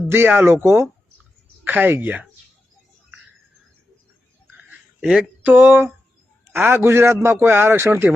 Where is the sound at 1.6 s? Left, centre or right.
Right.